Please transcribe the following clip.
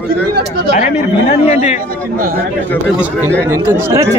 అరే మీరు వినని అంటే.